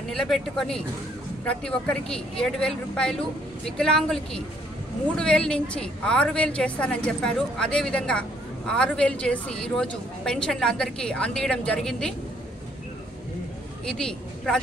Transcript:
నిలబెట్టుకొని ప్రతి ఒక్కరికి 7,000 రూపాయలు, వికలాంగులకి 3,000 నుంచి 6,000 చేస్తానని చెప్పారు. అదేవిధంగా 6,000 చేసి ఈరోజు పెన్షన్లు అందరికీ అందించడం జరిగింది. ఇది.